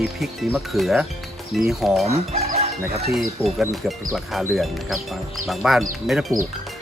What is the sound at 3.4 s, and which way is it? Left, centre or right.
Speech, centre.